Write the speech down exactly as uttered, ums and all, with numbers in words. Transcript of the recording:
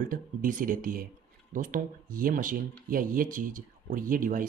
D C देती है। दोस्तों ये मशीन या ये चीज़ और ये डिवाइस।